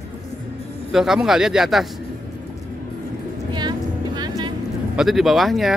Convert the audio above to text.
Tuh, kamu nggak lihat di atas? Ya, di mana? Berarti di bawahnya.